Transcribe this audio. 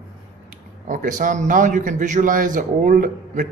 Okay, so now you can visualize the old